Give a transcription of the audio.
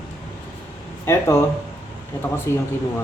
Eto kasi yung kinuha.